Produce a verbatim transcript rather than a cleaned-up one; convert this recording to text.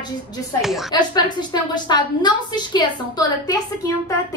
Disso aí. Eu espero que vocês tenham gostado. Não se esqueçam, toda terça e quinta tem